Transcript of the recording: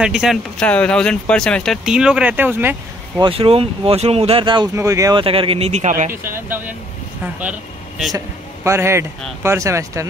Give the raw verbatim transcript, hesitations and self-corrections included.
Thirty seven thousand per semester. तीन लोग रहते हैं उसमें। वॉशरूम वॉशरूम उधर था, उसमें कोई गया हुआ था करके नहीं दिखा पाया। Thirty seven thousand हाँ, पर हेड। पर हेड हाँ। पर सेमेस्टर।